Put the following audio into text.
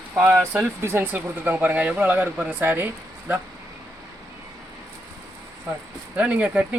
Self டிசைன்ஸில் கொடுத்துருக்காங்க பாருங்கள். எவ்வளோ அழகாக இருக்கு பாருங்கள் சாரி. இதா பாருங்க. இதெல்லாம் நீங்கள் கட்டி.